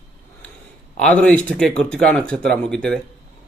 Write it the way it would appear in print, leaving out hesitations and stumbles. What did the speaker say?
ಆದರೂ ಇಷ್ಟಕ್ಕೆ ಕೃತಿಕಾ ನಕ್ಷತ್ರ ಮುಗೀತದೆ.